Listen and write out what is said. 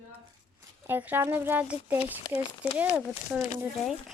Ekranda birazcık değişik gösteriyor da bu turuncu renk.